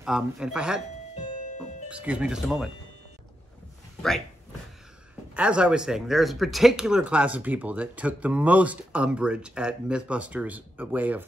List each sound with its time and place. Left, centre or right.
0.0 s speech: centre
1.9 s speech: centre
5.3 s speech: centre